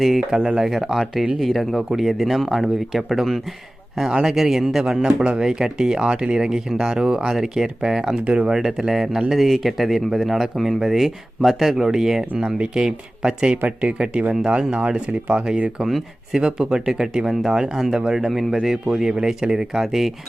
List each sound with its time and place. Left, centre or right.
0.0 s speech: centre
0.4 s speech: centre
0.7 s speech: centre
5.0 s speech: right
5.4 s speech: centre
7.3 s speech: centre
8.2 s speech: right
8.4 s speech: centre
12.5 s speech: right
15.9 s speech: centre
16.6 s speech: centre